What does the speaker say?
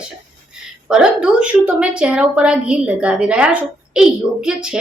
પરંતુ શું તમે ચહેરા ઉપર આ ઘી લગાવી રહ્યા છો એ યોગ્ય છે?